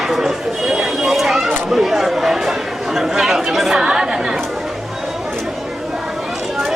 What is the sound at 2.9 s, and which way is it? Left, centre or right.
Speech, centre.